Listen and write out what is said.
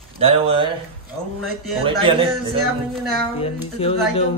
Đây ông ơi. Ông lấy tiền, đánh xem như nào. Tiền thì thiếu gì đâu.